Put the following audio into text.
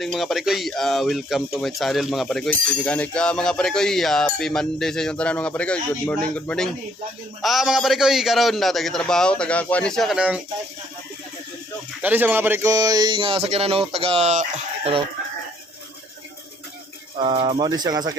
Mga parekoy, welcome to my channel, mga parekoy, si Mechanic. Mga parekoy, happy Monday sa inyong tanan, mga parekoy. Good morning, good morning. Mga parekoy, karon na taga trabaho, taga kuan ni siya kanang kani siya, mga parekoy, nga sakyanan no, taga ano. Mao ni siya nga sakyanan.